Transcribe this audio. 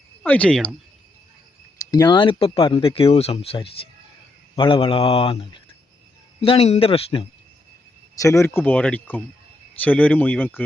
അത് ചെയ്യണം. ഞാനിപ്പോൾ പറഞ്ഞതൊക്കെയോ സംസാരിച്ച് വളവളാന്നുള്ളത്. ഇതാണ് എന്റെ പ്രശ്നം. ചിലർക്ക് ബോറടിക്കും, ചിലർ മുഴുവൻ.